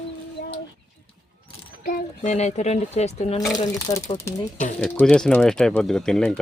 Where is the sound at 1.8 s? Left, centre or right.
Left.